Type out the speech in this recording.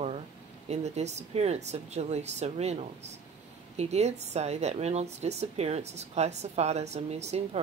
Were in the disappearance of Jalessa Reynolds. He did say that Reynolds' disappearance is classified as a missing